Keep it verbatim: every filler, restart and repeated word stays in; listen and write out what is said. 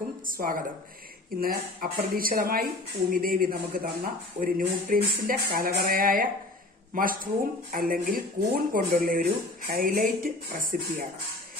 സ്വാഗതം. ഇന്ന് അപ്രതീക്ഷിതമായി ഭൂമിദേവി നമുക്ക് തന്ന ഒരു ന്യൂട്രിയൻസിന്റെ കലവറയായ മഷ്റൂം അല്ലെങ്കിൽ കൂൺ കൊണ്ടുള്ള ഒരു ഹൈലൈറ്റ് റെസിപ്പിയാണ്.